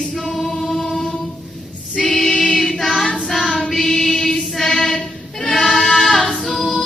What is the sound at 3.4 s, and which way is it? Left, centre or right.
Choir, left.